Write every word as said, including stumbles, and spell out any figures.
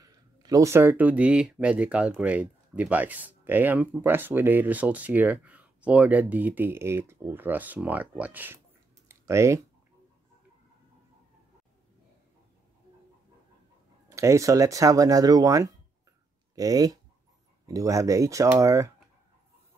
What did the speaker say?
Closer to the medical grade device. Okay, I'm impressed with the results here for the D T eight Ultra smartwatch. Okay. Okay, so let's have another one. Okay, we do have the H R.